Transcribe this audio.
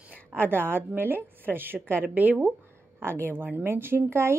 ಅದಾದಮೇಲೆ ಫ್ರೆಶ್ ಕರಿಬೇವು, ಹಾಗೆ ಒಣಮೆಣ್ಸಿನ್ಕಾಯಿ.